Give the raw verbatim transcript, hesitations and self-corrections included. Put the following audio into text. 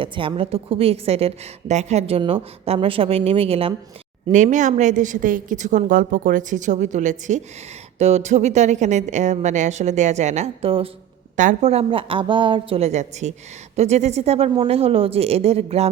আমরা তো খুবই এক্সাইটেড দেখার জন্য। তো আমরা সবাই নেমে গেলাম। নেমে আমরা এদের সাথে কিছুক্ষণ গল্প করেছি, ছবি তুলেছি। তো ছবি তো আর এখানে মানে আসলে দেয়া যায় না। তো তারপর আমরা আবার চলে যাচ্ছি। তো যেতে যেতে আবার মনে হলো যে এদের গ্রাম।